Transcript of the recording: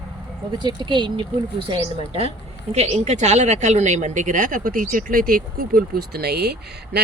ఒక చెట్టుకే ఇన్ని పూలు పూసాయన్నమాట. ఇంకా ఇంకా చాలా రకాలు ఉన్నాయి మన దగ్గర, కాకపోతే ఈ చెట్లు అయితే ఎక్కువ పూలు పూస్తున్నాయి. నా.